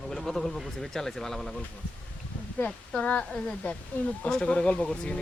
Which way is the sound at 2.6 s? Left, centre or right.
Left.